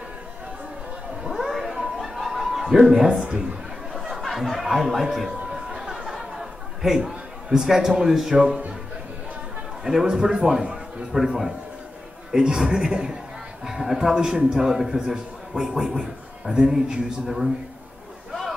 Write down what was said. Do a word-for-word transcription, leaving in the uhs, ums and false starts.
What? You're nasty. And I like it. Hey, this guy told me this joke, and it was pretty funny. It was pretty funny. It just, I probably shouldn't tell it because there's, wait, wait, wait. Are there any Jews in the room?